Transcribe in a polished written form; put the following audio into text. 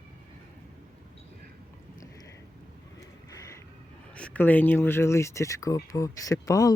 З кленів уже листячко пообсипало.